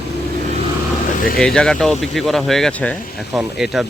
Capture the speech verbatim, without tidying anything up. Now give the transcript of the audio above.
যে এই জায়গাটাও বিক্রি করা হয়ে গেছে, এখন এটা।